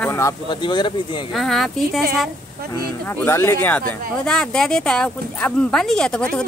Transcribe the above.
कौन आपके पति वगैरह पीती हैं क्या? हाँ पीते हैं सर। उधार लेके आते हैं? उधार दे देता है, अब बंद गया तो वो तो।